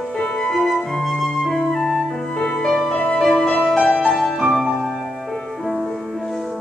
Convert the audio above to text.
(no speech)